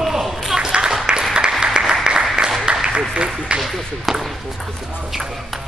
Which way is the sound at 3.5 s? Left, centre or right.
Right.